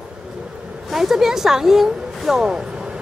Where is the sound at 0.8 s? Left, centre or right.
Centre.